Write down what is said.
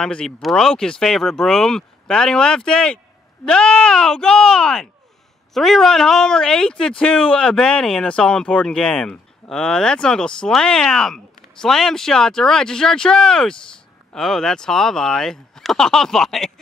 Because he broke his favorite broom. Batting lefty. No, gone! 3-run homer, 8-2 Benny in this all-important game. That's Uncle Slam. Slam shot to right to Chartreuse. Oh, that's Havi. Havi.